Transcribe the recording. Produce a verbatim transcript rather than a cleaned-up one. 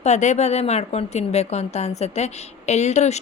ಪದೇ ಪದೇ ಮಾಡ್ಕೊಂಡು ತಿನ್ನಬೇಕು ಅಂತ ಅನಿಸುತ್ತೆ. ಎಲ್ಲರೂ.